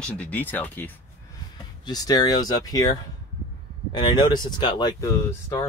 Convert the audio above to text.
Attention to detail, Keith. Just stereos up here. And I notice it's got like those star